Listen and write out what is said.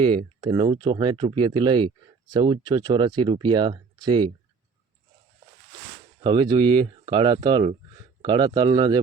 તે 960 રૂપિયાથી લઈ 1484 રૂપિયા છે. હવે જોઈએ કાળા તલ. કાળા તલના જે